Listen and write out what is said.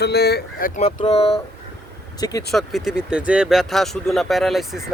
আসলে একমাত্র চিকিৎসক পৃথিবীতে যে ব্যথা শুধু না, প্যারালাইসিস।